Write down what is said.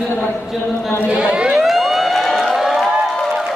Ladies and gentlemen.